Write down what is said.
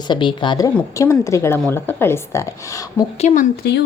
ಕಳುಹಿಸಬೇಕಾದರೆ ಮುಖ್ಯಮಂತ್ರಿಗಳ ಮೂಲಕ ಕಳಿಸ್ತಾರೆ. ಮುಖ್ಯಮಂತ್ರಿಯು.